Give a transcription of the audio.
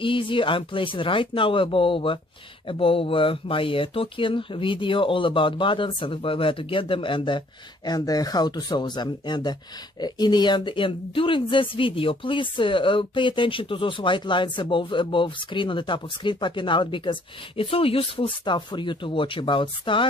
easy. I'm placing right now above my talking video all about buttons and where to get them and how to sew them. And in the end, and during this video, please pay attention to those white lines above screen, on the top of screen popping out, because it's all useful stuff for you to watch about style.